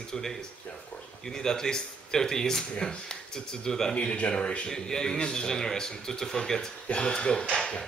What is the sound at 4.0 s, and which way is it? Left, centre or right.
Speech, left.